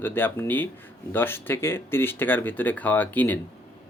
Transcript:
যদি আপনি 10 থেকে 30 টাকার ভিতরে খাওয়া কিনেন।